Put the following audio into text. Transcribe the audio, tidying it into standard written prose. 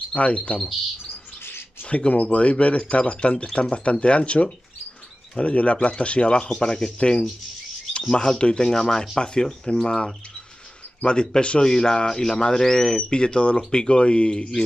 Ahí estamos. Y como podéis ver, están bastante anchos, ¿vale? Yo le aplasto así abajo para que estén más altos y tenga más espacio, estén más dispersos y la madre pille todos los picos y